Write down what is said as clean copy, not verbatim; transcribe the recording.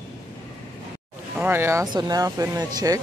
All right, y'all, so now I'm finna check.